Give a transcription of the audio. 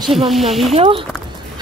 Že mám na video.